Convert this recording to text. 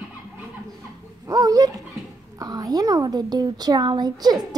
Oh, you know what to do, Charlie. Just